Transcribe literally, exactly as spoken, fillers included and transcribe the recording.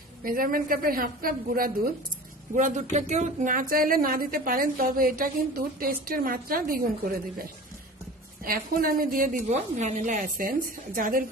Measurement কাপের half cup গুঁড়া দুধ। গুঁড়া দুধটা কেউ না চাইলে না দিতে পারেন, তবে এটা কিন্তু টেস্টের মাত্রা দ্বিগুণ করে দিবে। এখন আমি দিয়ে দিব ভ্যানিলা এসেন্স। যাদের